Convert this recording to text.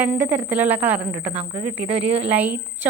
രണ്ട് തരത്തിലുള്ള കളറുണ്ട് കേട്ടോ. നമുക്ക് കിട്ടിയത് ഒരു ലൈറ്റ്.